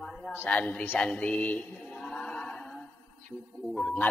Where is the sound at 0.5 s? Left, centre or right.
Left.